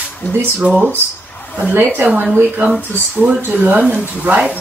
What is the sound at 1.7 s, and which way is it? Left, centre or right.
Speech, right.